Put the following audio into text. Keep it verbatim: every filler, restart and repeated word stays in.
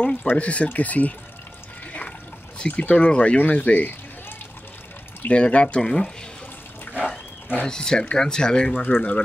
Parece ser que sí. Sí quitó los rayones de del gato, ¿no? No sé si se alcance a ver, barrio, la verdad.